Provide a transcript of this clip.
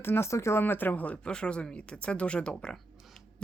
На 100 кілометрів вглиб, ви ж розумієте, це дуже добре.